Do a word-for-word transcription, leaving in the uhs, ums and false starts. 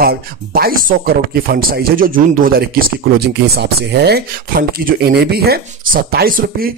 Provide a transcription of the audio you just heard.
बाईस सौ करोड़ की फंड साइज है जो जून दो हज़ार इक्कीस की क्लोजिंग के हिसाब से है। फंड की जो N A V है सत्ताईस रुपये।